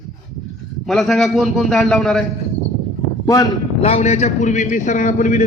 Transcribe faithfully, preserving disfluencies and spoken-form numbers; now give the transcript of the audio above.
मला सांगा, कोण कोण झाड लावणार आहे? पण लावण्याच्या पूर्वी मी सरांना पण विनंती.